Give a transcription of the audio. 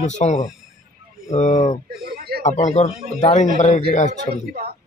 ସଂଘ ଆପଣଙ୍କର ଦାରିଙ୍ଗବାଡ଼ି ଆସିଛନ୍ତି।